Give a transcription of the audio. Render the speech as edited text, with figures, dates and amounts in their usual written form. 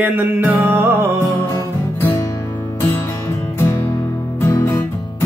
In the know.